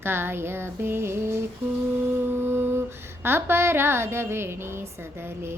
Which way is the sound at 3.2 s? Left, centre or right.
Right.